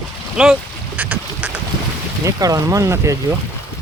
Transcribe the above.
લો, નીકળવાનું મન નથી હજુ.